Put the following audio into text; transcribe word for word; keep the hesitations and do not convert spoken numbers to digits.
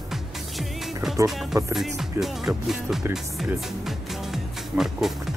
Картошка по тридцать пять, капуста тридцать пять, морковка.